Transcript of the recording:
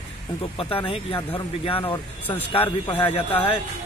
उनको पता नहीं कि यहाँ धर्म विज्ञान और संस्कार भी पढ़ाया जाता है।